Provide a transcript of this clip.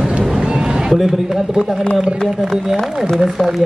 Boleh berikan tepuk tangan yang meriah tentunya hadirin sekalian.